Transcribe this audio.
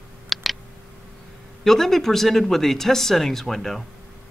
You'll then be presented with a test settings window.